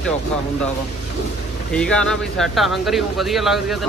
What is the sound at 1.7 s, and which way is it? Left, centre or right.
Speech, centre.